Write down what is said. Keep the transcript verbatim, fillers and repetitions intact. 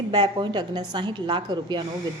બે પોઈન્ટ ઓગણસાઠ લાખ રૂપિયાનો.